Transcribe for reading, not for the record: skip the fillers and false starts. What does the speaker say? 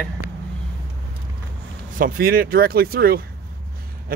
So I'm feeding it directly through. And